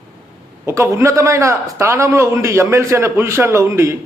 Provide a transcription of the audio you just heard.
ఒక ఉన్నతమైన స్థానంలో ఉండి, ఎమ్మెల్సీ అనే పొజిషన్లో ఉండి.